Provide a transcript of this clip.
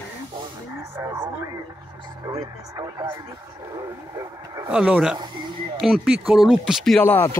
Allora, un piccolo loop spiralato.